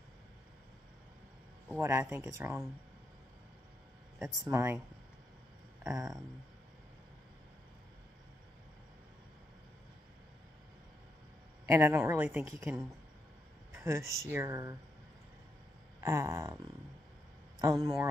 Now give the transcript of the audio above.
What I think is wrong. That's my, and I don't really think you can push your own moral.